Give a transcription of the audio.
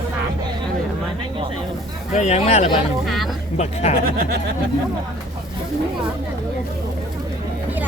ได้หยังมาละบัดนี้ บักขาม